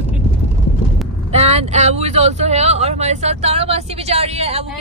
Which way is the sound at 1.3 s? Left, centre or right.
Centre.